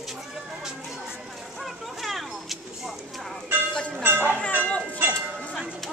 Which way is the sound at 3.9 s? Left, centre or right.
Right.